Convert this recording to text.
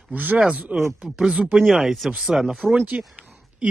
Вже призупиняється все на фронті.